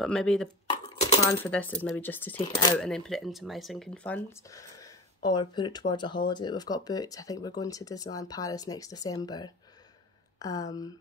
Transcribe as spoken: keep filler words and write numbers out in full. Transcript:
But maybe the plan for this is maybe just to take it out and then put it into my sinking funds, or put it towards a holiday that we've got booked. I think we're going to Disneyland Paris next December. Um,